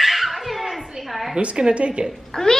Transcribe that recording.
Sweetheart. Who's going to take it? Me.